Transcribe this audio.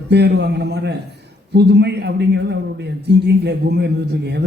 பேர் வாங்கின மாதிரி புதுமை அப்படிங்கிறது அவருடைய திங்கிங்கில் எப்பவுமே இருந்துட்டு இருக்கு. எதை